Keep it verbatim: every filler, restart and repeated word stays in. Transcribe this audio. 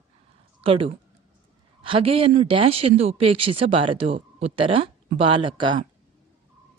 ಕಡು. ಹಗೆಯನ್ನು ಡ್ಯಾಶ್ ಎಂದು ಉಪೇಕ್ಷಿಸಬಾರದು. ಉತ್ತರ ಬಾಲಕ.